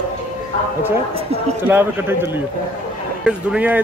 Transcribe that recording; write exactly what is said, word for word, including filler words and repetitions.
अच्छा, चला फिर इकट्ठे चलिए। इस दुनिया।